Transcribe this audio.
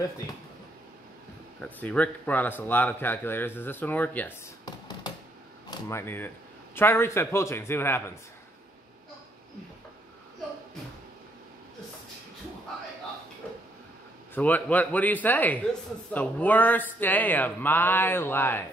50. Let's see, Rick brought us a lot of calculators. Does this one work? Yes. We might need it. Try to reach that pull chain, see what happens. Nope. Just too high up. So what do you say? This is the worst day of my life.